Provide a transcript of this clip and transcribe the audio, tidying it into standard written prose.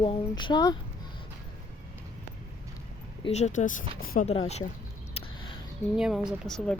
Łącza i że to jest w kwadracie. Nie mam zapasowego.